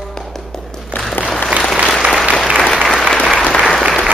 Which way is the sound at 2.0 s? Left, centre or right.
Right.